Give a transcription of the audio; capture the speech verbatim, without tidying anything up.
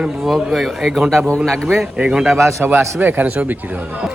ভোগ এক ঘন্টা ভোগ লাগবে, এক ঘন্টা বাদ সব আসবে, এখানে সব বিক্রি হবে।